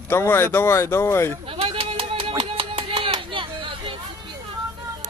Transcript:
Давай, давай, давай. Давай, давай, давай, давай, давай, давай.